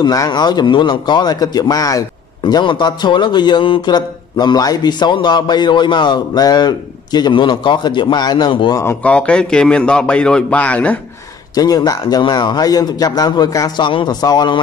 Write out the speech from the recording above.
តំណាងឲ្យចំនួនអង្ករដែលគិតជាបាវ។ អញ្ចឹងបន្ទាត់ឈរហ្នឹងគឺយើងក្រិតតម្លៃពី0ដល់300មក ដែលជាចំនួនអង្ករគិតជាបាវហ្នឹង ព្រោះអង្ករគេមានដល់300បាវណា។ អញ្ចឹងយើងដាក់អញ្ចឹងមក ហើយយើងចាប់ដើមធ្វើការសង់សសរហ្នឹង។